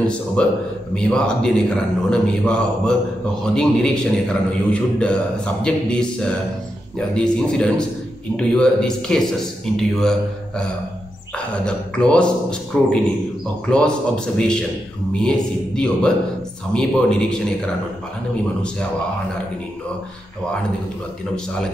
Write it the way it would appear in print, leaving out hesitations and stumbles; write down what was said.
ඔබ මේවා අධ්‍යයනය කරන්න ඕන, මේවා ඔබ හොඳින් නිරීක්ෂණය කරන්න ඕන. You should subject these incidents into your these cases into your the close scrutiny or close observation. මේ සිද්ධි ඔබ සමීපව නිරීක්ෂණය කරන්න ඕන. බලන්න මේ මිනිස්සයා වාහන අරගෙන ඉන්නවා, වාහන දෙක තුනක් තියෙනවා, විශාල.